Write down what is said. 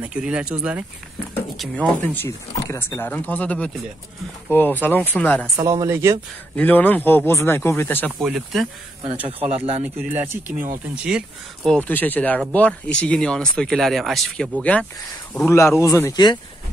Ko'ringlarchi o'zlaring. 2006-yil. Kraskalarini toza deb o'tilyapti. Xo'p, salon qismlari. Assalomu alaykum. Lilonim, xo'p, o'zidan ko'prik tashlab qo'yilibdi. Mana chok holatlarini ko'ringlarchi, 2006-yil. Xo'p, to'shakchalari bor. Eshigini yoni stoykalari ham ashifga bo'lgan. Rullari o'ziniki.